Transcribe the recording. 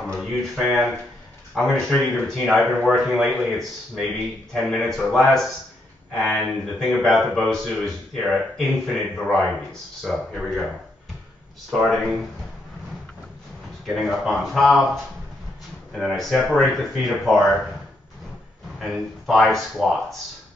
I'm a huge fan. I'm going to show you the routine I've been working lately. It's maybe 10 minutes or less. And the thing about the BOSU is there are infinite varieties. So here we go. Starting, just getting up on top, and then I separate the feet apart and 5 squats.